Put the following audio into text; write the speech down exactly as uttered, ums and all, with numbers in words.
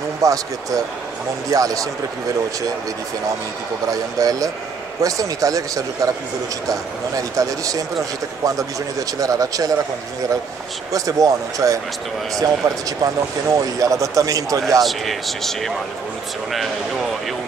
In un basket mondiale sempre più veloce, vedi fenomeni tipo Brian Bell, questa è un'Italia che sa giocare a più velocità, non è l'Italia di sempre, è una società che quando ha bisogno di accelerare accelera, quando ha bisogno di... Questo è buono, cioè è... stiamo partecipando anche noi all'adattamento agli altri. eh, Sì, sì, sì, ma l'evoluzione, io, io